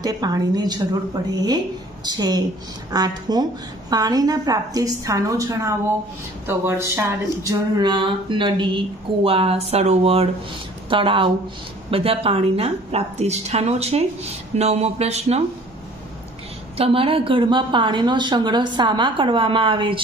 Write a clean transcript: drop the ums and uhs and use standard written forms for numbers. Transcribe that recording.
પાણીની જરૂર પડે છે. આઠમું, પાણીના પ્રાપ્તિ સ્થાનો જણાવો. તો વરસાદ, ઝરણા, નદી, કૂવા, સરોવર, તળાવ બધા પાણીના પ્રાપ્તિ સ્થાનો છે. નવમો પ્રશ્ન, તમારા ઘરમાં પાણીનો સંગ્રહ શામાં કરવામાં આવે છે?